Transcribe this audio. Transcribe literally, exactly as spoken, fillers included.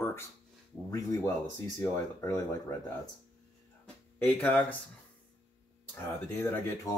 Works really well. The C C O, I really like red dots. A C O Gs, uh, the day that I get twelve.